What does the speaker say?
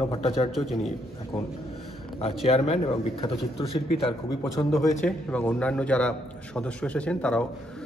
ভট্টাচার্য, যিনি এখন চেয়ারম্যান এবং বিখ্যাত চিত্রশিল্পী, তার খুবই পছন্দ হয়েছে এবং অন্যান্য যারা সদস্য এসেছেন তারাও।